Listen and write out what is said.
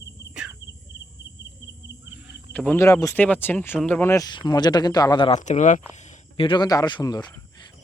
তো বন্ধুরা বুঝতেই পারছেন সুন্দরবনের মজাটা কিন্তু আলাদা, রাত্রেবেলার ভিউটা কিন্তু আরও সুন্দর।